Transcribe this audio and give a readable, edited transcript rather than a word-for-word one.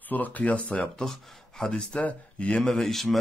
Sonra kıyas da yaptık. Hadiste yeme ve içme.